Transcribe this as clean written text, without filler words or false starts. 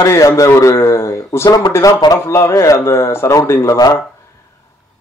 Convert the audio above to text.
மாதிரி அந்த ஒரு உசிலம்பட்டி தான் படம் ஃபுல்லாவே அந்த சரௌண்டிங்ல தான்.